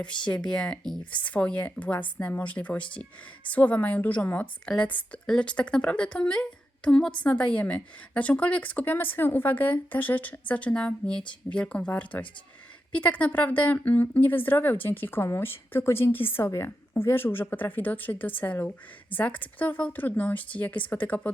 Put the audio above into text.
W siebie i w swoje własne możliwości. Słowa mają dużą moc, lecz tak naprawdę to my tą moc nadajemy. Na czymkolwiek skupiamy swoją uwagę, ta rzecz zaczyna mieć wielką wartość. Pi tak naprawdę nie wyzdrowiał dzięki komuś, tylko dzięki sobie. Uwierzył, że potrafi dotrzeć do celu, zaakceptował trudności, jakie spotyka po